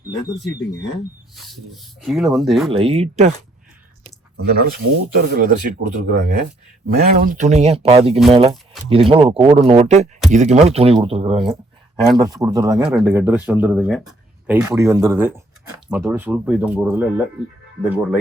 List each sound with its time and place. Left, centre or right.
1.4 s speech: centre
2.6 s speech: centre
4.4 s speech: right; by 18.2 s centre